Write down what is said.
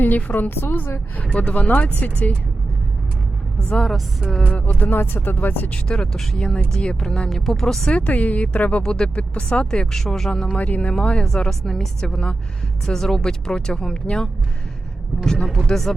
Французи о 12-й. Зараз 11:24, тож є надія принаймні попросити її, треба буде підписати, якщо Жанна Марі немає. Зараз на місці, вона це зробить протягом дня. Можна буде забрати.